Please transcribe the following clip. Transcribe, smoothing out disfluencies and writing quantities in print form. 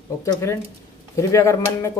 Okay friend, फिर भी अगर मन में।